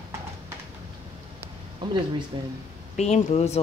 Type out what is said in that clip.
I'm gonna just respin. Bean Boozled.